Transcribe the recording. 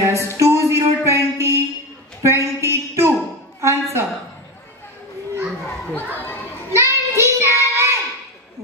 Yes, 2 0 20 22. Answer. 97.